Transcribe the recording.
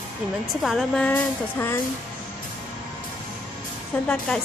你们吃饱了吗？早餐？现在大概。